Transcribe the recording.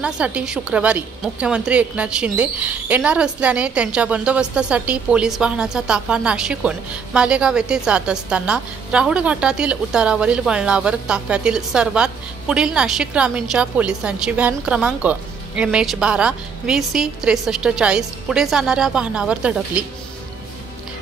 साठी शुक्रवारी मुख्यमंत्री एकनाथ शिंदे येणार असल्याने त्यांच्या बंदोबस्तासाठी पोलीस वाहनाचा ताफा नाशिकहून मालेगाव येथे जात असताना राहुड घाटातील उतारावरील वळणावर ताफ्यातील सर्वात पुढील नाशिक ग्रामीणच्या पोलिसांची व्हॅन क्रमांक MH 12 VC 6340 पुढे जाणाऱ्या वाहनावर धडकली.